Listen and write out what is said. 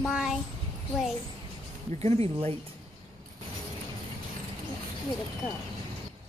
My way. You're going to be late. You to go.